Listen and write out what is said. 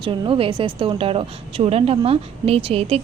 వేసేస్తూ ఉంటాడు. చూడండమ్మా, నీ చేతి.